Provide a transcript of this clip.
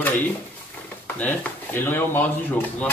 aí, né? Ele não é o mouse de jogo.